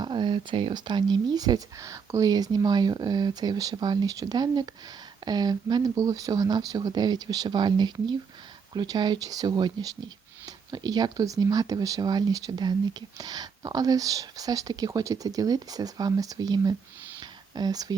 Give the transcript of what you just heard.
Цей останній місяць, коли я знімаю цей вишивальний щоденник, в мене було всього-навсього 9 вишивальних днів, включаючи сьогоднішній. Ну і як тут знімати вишивальні щоденники? Ну, але ж все ж таки хочеться ділитися з вами своїм.